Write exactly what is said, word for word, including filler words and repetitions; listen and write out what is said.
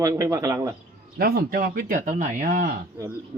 วางไปวางข้างหลังล่ะ แล้วผมจะวางก๋วยเตี๋ยวตรงไหนอ่ะ เออ